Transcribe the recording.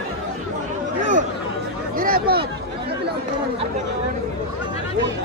Mira ipapo.